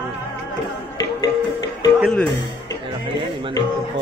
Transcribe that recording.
Kellu.